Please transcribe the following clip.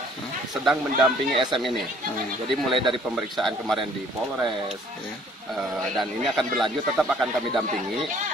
Sedang mendampingi SM ini. Jadi mulai dari pemeriksaan kemarin di Polres, dan ini akan berlanjut, tetap akan kami dampingi.